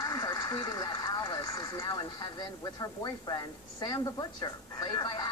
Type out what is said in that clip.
Fans are tweeting that Alice is now in heaven with her boyfriend, Sam the Butcher, played by